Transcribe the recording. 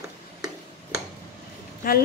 നല്ല.